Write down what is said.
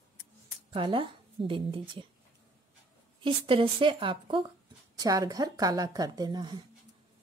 काला बिन दीजिए। इस तरह से आपको 4 घर काला कर देना है।